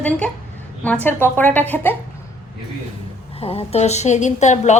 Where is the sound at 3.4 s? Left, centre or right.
Centre.